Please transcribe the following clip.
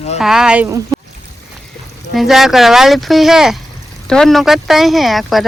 હા, આવ્યું ને જા કરે વાલી ફૂઈ હે, ઢોર નું કરતા હે આખો.